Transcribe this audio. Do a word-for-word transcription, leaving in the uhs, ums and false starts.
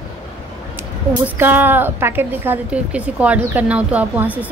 उसका पैकेट दिखा देती हूँ, किसी को ऑर्डर करना हो तो आप वहाँ से।